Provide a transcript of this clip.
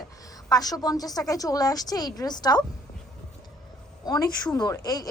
550 টাকায় চলে আসছে এই ড্রেসটাও, অনেক সুন্দর।